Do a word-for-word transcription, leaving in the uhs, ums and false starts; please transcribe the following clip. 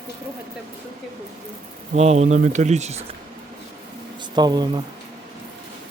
Потрогати те бутилки поб'ю. Вау, вона металлическая. Вставлена.